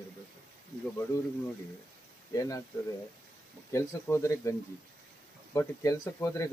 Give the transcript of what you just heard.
ಇರಬೇಕು. ಈಗ ಬಡವ್ರಿಗೆ ನೋಡಿ ಏನಾಗ್ತದೆ, ಕೆಲ್ಸಕ್ಕೆ ಹೋದರೆ ಗಂಜಿ, ಬಟ್ ಕೆಲ್ಸಕ್ಕೆ ಹೋದರೆ.